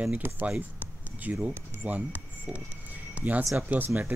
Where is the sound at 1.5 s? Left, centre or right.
Right.